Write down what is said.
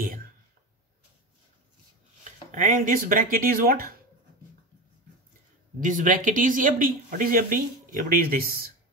An. And this bracket is what? This bracket is FD. What is FD? FD is this.